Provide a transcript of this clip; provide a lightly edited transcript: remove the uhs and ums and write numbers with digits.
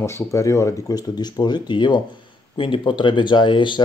superiore di questo dispositivo, quindi potrebbe già essere.